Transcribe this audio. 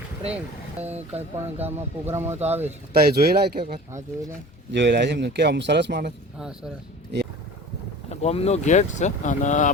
પ્રેમ. કંઈ પણ ગામમાં પ્રોગ્રામ હોય તો આવે છે. તાય જોયેલા કે વખત? હા, જોઈ લે. જોયેલા છે એમને કે આમ સરસ માણસ? હા, સરસ. ગામનો ગેટ છે અને.